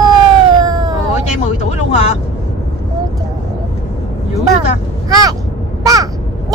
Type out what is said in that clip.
Ủa, Chay 10 tuổi luôn hả? Dữ ta. 2, 3.